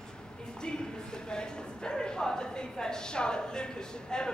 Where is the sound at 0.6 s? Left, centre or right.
Left.